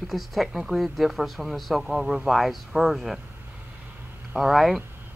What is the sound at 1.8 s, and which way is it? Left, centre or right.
Speech, centre.